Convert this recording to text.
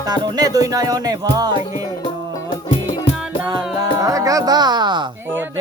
কারণে দুই নয়নে বহে নদী নালা। গাদা। ও।